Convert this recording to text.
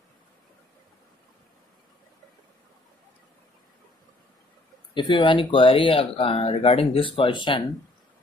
If you have any query regarding this question,